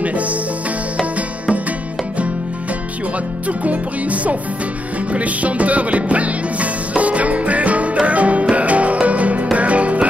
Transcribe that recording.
Qui aura tout compris sauf que les chanteurs les baisent.